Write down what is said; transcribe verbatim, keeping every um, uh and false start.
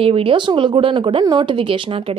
Videos உங்களுக்கு உடனுக்குடன் நோட்டிஃபிகேஷனாக கிடைக்கும்.